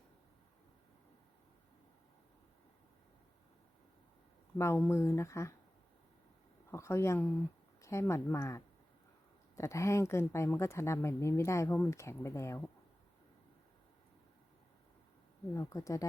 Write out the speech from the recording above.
เบามือนะคะ เพราะเขายังแค่หมาดๆ แต่ถ้าแห้งเกินไปมันก็จะทำแบบนี้ไม่ได้เพราะมันแข็งไปแล้ว เราก็จะได้